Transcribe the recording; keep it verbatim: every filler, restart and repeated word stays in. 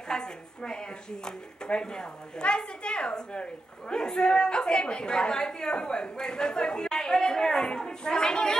Cousins. My aunt. She, right now, I'll get Guys, sit down. It's very Yeah, sit around the Okay. table if you like. Wait, light the other one. Wait, let's light the other one. I need.